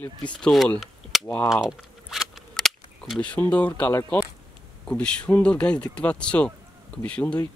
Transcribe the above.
পিস্তল, wow, খুবই সুন্দর colour, খুবই সুন্দর গাইস, দেখতে পাচ্ছ খুবই সুন্দর।